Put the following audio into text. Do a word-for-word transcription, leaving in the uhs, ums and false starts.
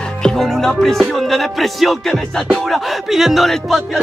Vivo en una prisión de depresión que me satura, pidiéndole espacio al